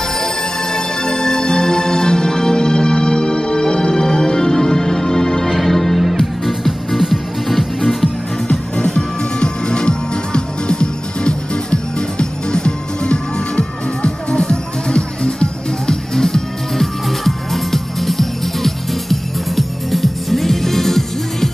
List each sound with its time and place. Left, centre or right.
0.7 s music: left; by 8.1 s centre
8.5 s music: left
15.9 s music: centre